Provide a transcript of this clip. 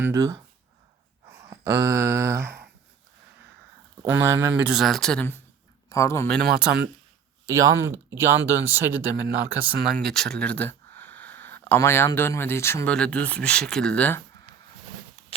Döndü. Onu hemen bir düzeltelim. Pardon, benim hatam, yan dönseydi demirin arkasından geçirilirdi. Ama yan dönmediği için böyle düz bir şekilde.